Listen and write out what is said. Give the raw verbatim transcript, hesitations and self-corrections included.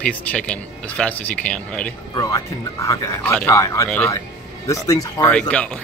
Piece of chicken as fast as you can. Ready? Bro, I can. Okay, I'll try. I'll Ready? try. This thing's hard. All right, go.